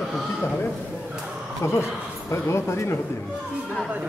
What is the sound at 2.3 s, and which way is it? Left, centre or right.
Speech, left.